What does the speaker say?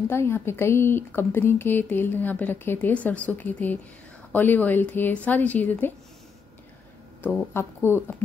था। यहाँ पे कई कंपनी के तेल यहाँ पे रखे थे, सरसों के थे, ऑलिव ऑयल थे, सारी चीज़ें थे। तो आपको अपने।